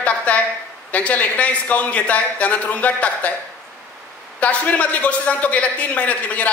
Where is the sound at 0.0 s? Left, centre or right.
Left.